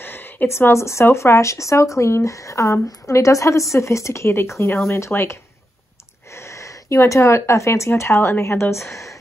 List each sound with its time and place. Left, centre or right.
0.0 s a sound: left
1.1 s speech: left
7.9 s speech: left